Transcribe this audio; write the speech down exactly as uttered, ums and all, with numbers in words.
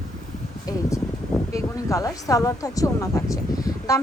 এই যে বেগুনি কালার, সালোয়ার থাকছে, ওড়না থাকছে। দাম।